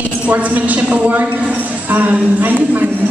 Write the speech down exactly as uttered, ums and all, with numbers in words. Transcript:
Sportsmanship Award. Um, I need my